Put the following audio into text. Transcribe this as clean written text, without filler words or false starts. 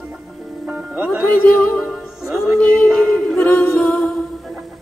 Отойдет сомнений гроза.